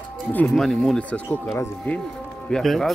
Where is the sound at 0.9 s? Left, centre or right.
Left.